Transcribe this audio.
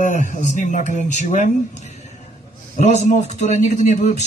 Z nim nakręciłem. Rozmów, które nigdy nie były.